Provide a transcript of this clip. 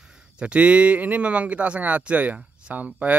Jadi ini memang kita sengaja ya, sampai